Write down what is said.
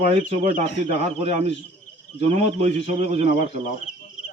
বাড়িত সবাই ডাকছি, ডাকার পরে আমি জনমত লইছি, সবাই কইছেন আবার খেলাও।